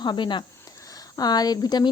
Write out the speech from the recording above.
হবে না। আর ভিটামিন।